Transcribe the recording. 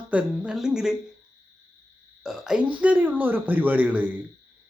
അല്ലെങ്കിൽ ഇങ്ങനെയുള്ള ഓരോ പരിപാടികൾ.